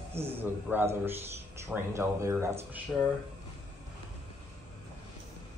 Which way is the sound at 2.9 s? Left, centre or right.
Centre.